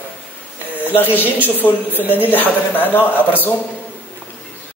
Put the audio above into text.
La régie، نشوفوا الفنانين اللي حاضرين معنا عبر زوم.